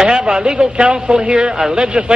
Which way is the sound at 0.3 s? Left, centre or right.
Right.